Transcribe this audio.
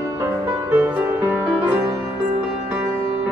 (no speech)